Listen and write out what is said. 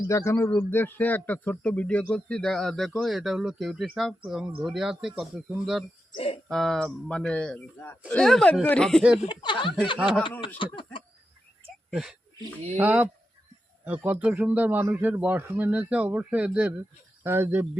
দেখানোর উদ্দেশ্যে একটা ছোট্ট ভিডিও করছি। দেখো, এটা হলো কেউটে সাপ এবং ধরে আছে কত সুন্দর, মানে সাপ কত সুন্দর মানুষের বশ মেনেছে। অবশ্য এদের যে।